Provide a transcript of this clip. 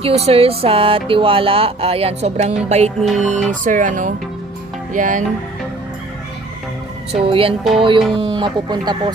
You, sir, sa tiwala. Ayan, sobrang bait ni sir, ano. Yan. So, yan po yung mapupunta po.